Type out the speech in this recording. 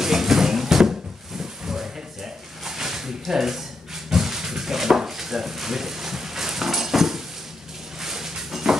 Big thing for a headset because it's got a lot of stuff with it.